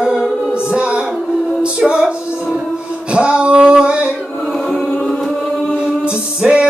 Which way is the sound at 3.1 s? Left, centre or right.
Right.